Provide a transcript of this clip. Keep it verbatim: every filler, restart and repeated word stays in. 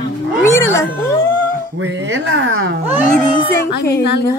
Mírenla. ¡Huela! Y dicen que no.